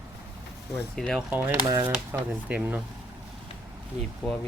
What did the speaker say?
งวดที่แล้วเขาให้มานะครับเข้าเต็มๆเนาะ ยี่ปัว